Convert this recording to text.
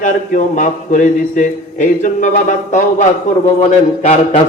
কেউ মাফ করে দিছে। এই জন্য বাবা তওবা করব বলেন কার কাছে?